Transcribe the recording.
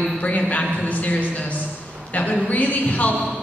Bring it back to the seriousness. That would really help.